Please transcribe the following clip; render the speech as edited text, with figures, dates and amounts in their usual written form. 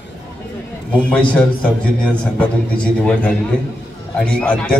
मुंबई शहर सब ज्युनियर संघातून तिची निवड झालेली आहे आणि अध्यक्ष.